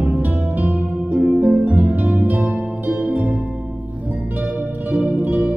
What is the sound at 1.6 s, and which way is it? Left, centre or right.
Harp, right.